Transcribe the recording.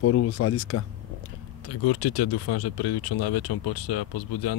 Z hľadiska? Tak určite dúfam, že prídu čo najväčšom počte a povzbudia.